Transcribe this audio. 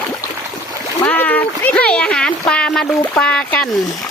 มาให้อาหารปลามาดูปลากัน